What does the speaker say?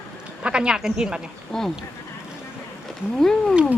พากันญาดกันกินบัดนี้ อืม